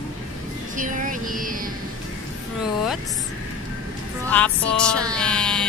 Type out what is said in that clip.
Here in Fruits, apple and